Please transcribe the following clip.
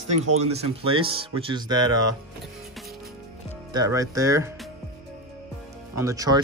Thing holding this in place, which is that right there on the charge.